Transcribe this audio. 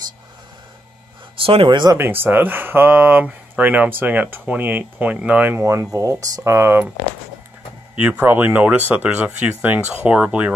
So anyways, that being said, right now I'm sitting at 28.91 volts. You probably noticed that there's a few things horribly